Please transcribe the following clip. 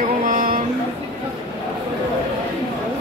Roman.